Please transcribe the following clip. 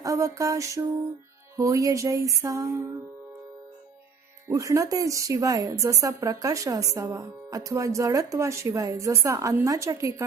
अवकाशु होय जैसा. उष्णतेशिवाय जसा प्रकाश असावा अथवा जडत्वाशिवाय जसा अन्नाच्या ठिकाणी.